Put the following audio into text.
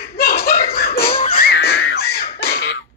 No!